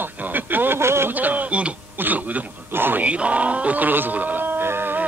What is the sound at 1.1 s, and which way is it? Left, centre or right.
A man's voice, right.